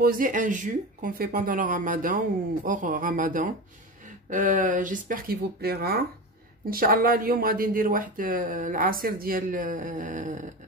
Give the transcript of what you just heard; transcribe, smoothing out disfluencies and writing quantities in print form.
Proposer un jus qu'on fait pendant le ramadan ou hors ramadan. J'espère qu'il vous plaira. ان شاء الله اليوم غادي ندير واحد العصير ديال.